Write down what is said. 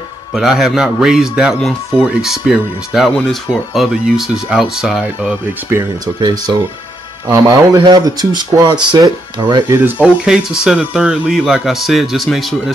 But I have not raised that one for experience. That one is for other uses outside of experience, okay? So I only have the two squads set, all right? It is okay to set a third lead, like I said. Just make sure